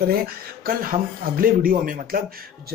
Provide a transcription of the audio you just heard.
करें। कल हम अगले वीडियो में मतलब।